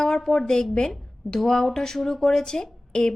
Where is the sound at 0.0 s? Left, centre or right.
Centre.